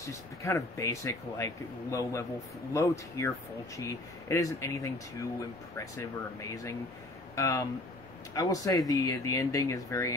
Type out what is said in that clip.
Just kind of basic, like, low-level, low-tier Fulci. It isn't anything too impressive or amazing. I will say the ending is very